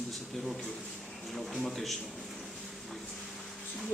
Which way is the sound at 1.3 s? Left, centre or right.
Centre.